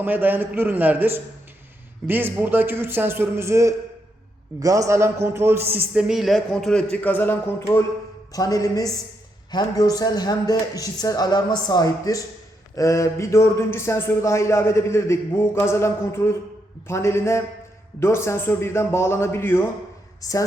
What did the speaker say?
Dayanıklı ürünlerdir. Biz buradaki 3 sensörümüzü gaz alarm kontrol sistemi ile kontrol ettik. Gaz alarm kontrol panelimiz hem görsel hem de işitsel alarma sahiptir. Bir dördüncü sensörü daha ilave edebilirdik. Bu gaz alarm kontrol paneline 4 sensör birden bağlanabiliyor.